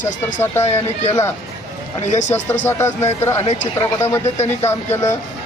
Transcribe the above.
शस्त्रसाठा यांनी केला आणि हे शस्त्रसाठाच नाही तर अनेक चित्रपटामध्ये त्यांनी काम केलं.